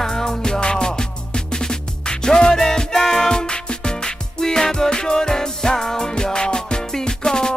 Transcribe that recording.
Down, y'all. Throw them down. We are gonna throw them down, y'all. Because.